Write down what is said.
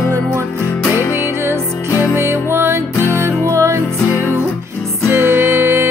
One. Baby, just give me one good one to stay.